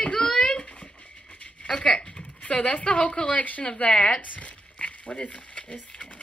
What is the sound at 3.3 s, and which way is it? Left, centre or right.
Speech, left.